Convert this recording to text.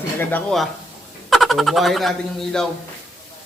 Agad ako ah. So buhayin natin yung ilaw.